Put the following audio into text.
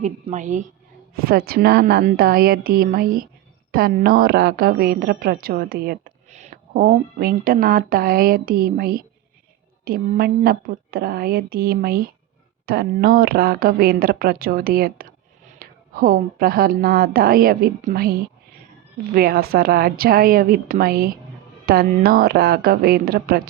ವಿದ್ಮಹಿ ಸಚ್ಚಿದಾನಂದಾಯ ಧೀಮಹಿ ತನ್ನೋ ರಾಘವೇಂದ್ರ ಪ್ರಚೋದಯಾತ್. ಓಂ ವೆಂಕಟನಾಥಾಯ ಧೀಮಹಿ ತಿಮ್ಮಣ್ಣಪುತ್ರಾಯ ಧೀಮಹಿ ತನ್ನೋ ರಾಘವೇಂದ್ರ ಪ್ರಚೋದಯಾತ್. ಓಂ ಪ್ರಹ್ಲಾದಾಯ ವಿದ್ಮಹಿ ವ್ಯಾಸರಾಜಾಯ ವಿದ್ಮಹಿ ತನ್ನೋ ರಾಘವೇಂದ್ರ.